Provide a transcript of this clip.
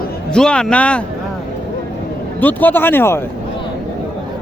জোয়ান না? দুধ কতখানি হয়?